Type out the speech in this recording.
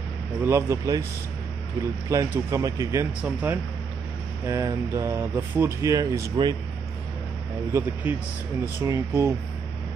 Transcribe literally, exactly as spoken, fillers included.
Uh, we love the place. We'll plan to come back again sometime. And uh, the food here is great. Uh, we got the kids in the swimming pool.